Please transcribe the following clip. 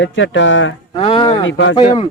హెచ్చట.